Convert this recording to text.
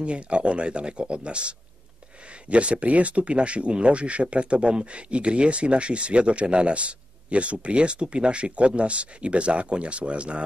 A ono je daleko od nas. Jer se prijestupi naši umnožiše pred tobom i grijesi naši svjedoče na nas, jer su prijestupi naši kod nas i bezakonja svoja znamo.